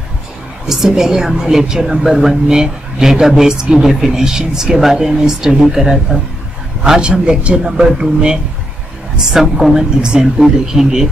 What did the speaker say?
इससे पहले हमने लेक्चर नंबर 1 में डेटाबेस की डेफिनेशंस के बारे में स्टडी करा था। आज हम लेक्चर नंबर 2 में some common example देखेंगे।